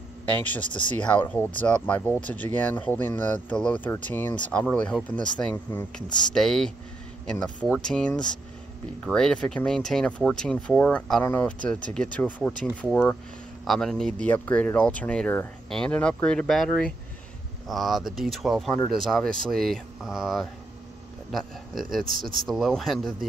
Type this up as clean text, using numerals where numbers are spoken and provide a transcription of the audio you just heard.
Anxious to see how it holds up. My voltage again, holding the low 13s. I'm really hoping this thing can stay in the 14s. Be great if it can maintain a 14.4. I don't know if to get to a 14.4, I'm going to need the upgraded alternator and an upgraded battery. The D1200 is obviously it's the low end of the